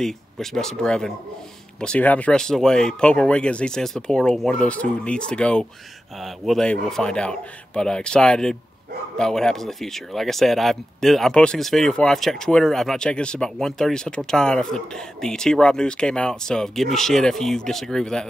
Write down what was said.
Wish the best of Brevin. We'll see what happens the rest of the way. Pope or Wiggins needs to enter the portal. One of those two needs to go. Will they? We'll find out. But excited about what happens in the future. Like I said, I'm posting this video before I've checked Twitter. I've not checked this about 1:30 Central Time after the T-Rob news came out. So give me shit if you disagree with that.